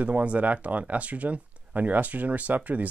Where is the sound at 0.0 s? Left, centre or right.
Right.